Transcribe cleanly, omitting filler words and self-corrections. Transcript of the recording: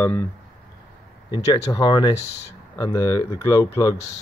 Injector harness and the glow plugs.